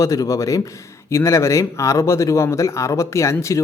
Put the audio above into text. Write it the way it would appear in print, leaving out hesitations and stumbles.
രൂപ വരെയും ഇന്നലെ വരെയും 60 രൂപ മുതൽ 65 രൂപ.